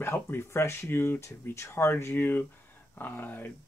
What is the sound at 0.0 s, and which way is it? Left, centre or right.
Speech, left.